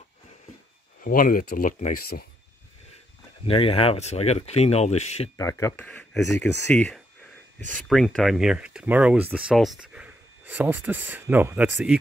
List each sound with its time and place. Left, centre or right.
1.0 s speech: left
3.4 s speech: left
5.4 s speech: centre